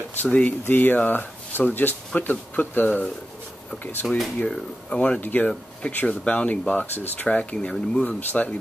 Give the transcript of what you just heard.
So so just put the okay. So I wanted to get a picture of the bounding boxes tracking there and move them slightly.